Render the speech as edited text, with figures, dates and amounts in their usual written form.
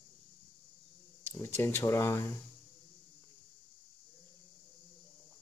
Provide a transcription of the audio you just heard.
अभी चेंज हो रहा है।